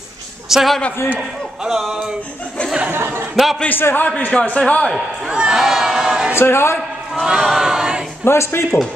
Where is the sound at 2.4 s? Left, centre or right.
Left.